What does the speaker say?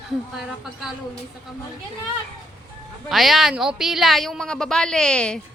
Para pagkalunes sa kamay. Ayan, o pila, yung mga babale.